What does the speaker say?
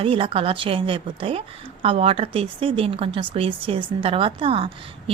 ఇలా colour change అయిపోతాయి. ఆ వాటర్ తీసి దీన్ని కొంచెం స్క్వీజ్ చేసిన తర్వాత.